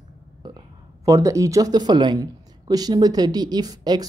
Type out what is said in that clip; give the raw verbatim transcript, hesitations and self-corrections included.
for the each of the following. Question number thirty, if x